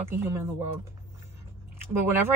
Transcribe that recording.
Fucking human in the world. But whenever